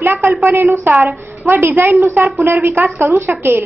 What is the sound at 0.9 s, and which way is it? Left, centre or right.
A woman's voice, right.